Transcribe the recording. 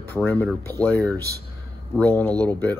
Perimeter players rolling a little bit.